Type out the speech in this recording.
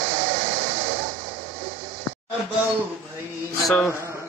So.